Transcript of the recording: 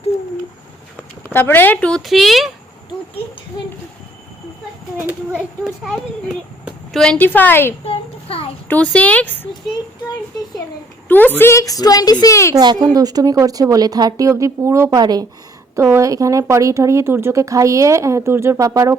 তারপরে 2 3। 2 3 20, 2 4 21, 2 7 25। 25। 2 6। 2 6 27। 2 6 26। তো এখন দুষ্টুমি করছে বলে 30 অবধি পুরো পারে। তো এখানে পড়িয়ে ঠরিয়ে তুর্যকে খাইয়ে, তুর্যর পাপারও।